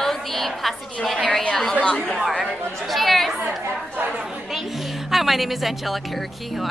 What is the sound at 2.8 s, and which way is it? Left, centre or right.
Speech, centre.